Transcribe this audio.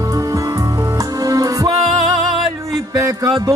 Falho e pecador.